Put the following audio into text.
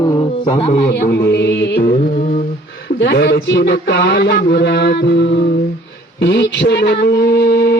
సమయము లేదు, గడిచిన కాలము రాదు, ఈ క్షణమే.